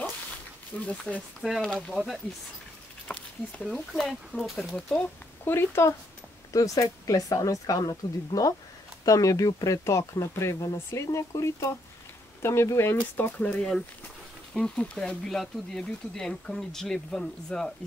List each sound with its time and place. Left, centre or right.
0.8 s speech: centre
1.4 s speech: centre
3.1 s a sound: centre
4.0 s speech: centre
4.7 s speech: centre
5.4 s speech: left
6.5 s speech: left; by 17.7 s centre